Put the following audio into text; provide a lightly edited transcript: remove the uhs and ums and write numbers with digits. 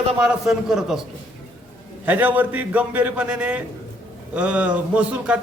मारा सहन करत असतो. ह्याच्यावरती गंभीरपणाने महसूल खाते.